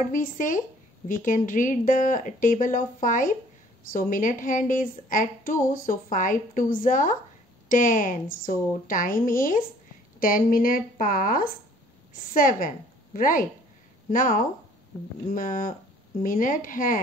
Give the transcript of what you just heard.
We say? We can read the table of 5. So minute hand is at 2. So 5 2s are 10. So time is 10 minutes past 7, right? Now minute hand.